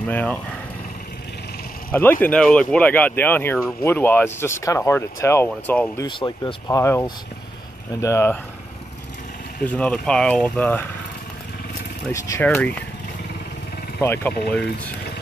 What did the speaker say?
Amount. I'd like to know like what I got down here wood-wise. It's just kind of hard to tell when it's all loose like this, piles. And here's another pile of nice cherry. Probably a couple loads.